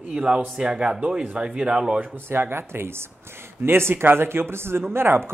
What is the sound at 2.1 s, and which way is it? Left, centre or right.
Speech, right.